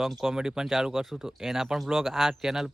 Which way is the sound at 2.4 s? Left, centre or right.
Centre.